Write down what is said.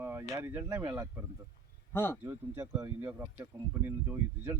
या रिझल्ट नाही मिळाला आजपर्यंत. जो तुमच्या इंडिया क्रॉपच्या कंपनीनं जो रिझल्ट.